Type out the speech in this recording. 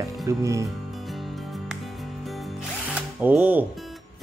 หรือมี โอ้